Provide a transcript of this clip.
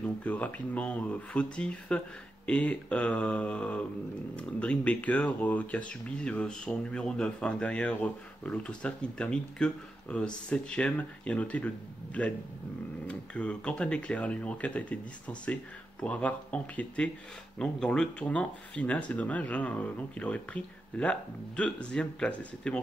Donc rapidement fautif, et Dream Baker qui a subi son numéro 9 hein, derrière l'Autostar qui ne termine que 7ème. Il a noté que Quentin Leclerc, le numéro 4, a été distancé pour avoir empiété donc dans le tournant final. C'est dommage, hein, donc il aurait pris la deuxième place. Et c'était mon